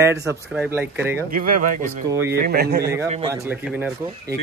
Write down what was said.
Subscribe like करेगा उसको ये पेन मिलेगा 5 लकी विनर को। एक।